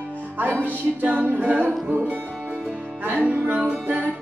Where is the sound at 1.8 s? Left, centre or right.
Right.